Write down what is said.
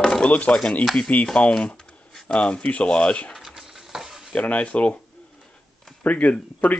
What looks like an EPP foam fuselage. Got a nice little, pretty good.